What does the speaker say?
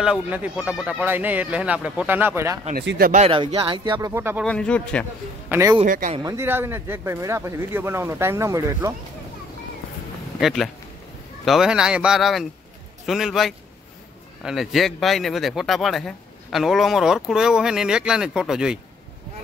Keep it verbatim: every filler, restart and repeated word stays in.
Allowed નથી, ફોટા બોટા પડાય નહીં, એટલે હેને આપણે ફોટા ના પડ્યા અને સીધા બહાર આવી ગયા. અહીંથી આપણે ફોટા પડવાની છૂટ છે. અને એવું છે કે અહીં મંદિર આવીને જેકભાઈ મળ્યા, પછી વિડીયો બનાવવાનો ટાઈમ ન મળ્યો એટલો, એટલે તો હવે હે ને અહીંયા બહાર આવે ને સુનિલભાઈ અને જેકભાઈ ને બધા ફોટા પાડે છે. અને ઓલો અમારો હરખુડો એવો છે ને, એને એકલાને જ ફોટો જોઈ.